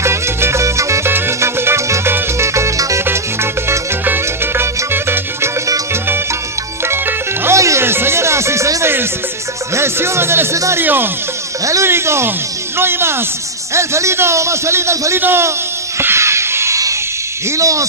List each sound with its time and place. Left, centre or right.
0.0 s music: right
4.0 s music: right
6.9 s music: right
7.5 s music: right
7.8 s music: right
10.8 s speech: right
11.8 s a man's voice: right
13.7 s a man's voice: right
15.1 s speech: right
16.0 s a sound: right
17.6 s speech: right